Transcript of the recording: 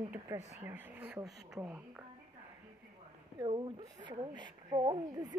To press here, so strong. Oh, it's so strong. This.